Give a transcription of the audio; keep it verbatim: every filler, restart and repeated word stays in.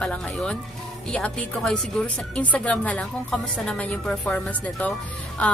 Pala ngayon. I-update ko kayo siguro sa Instagram na lang kung kamusta naman yung performance nito.